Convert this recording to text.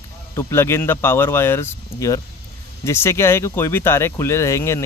to plug in the power wires here, जिससे क्या है कि कोई भी तारे खुले रहेंगे।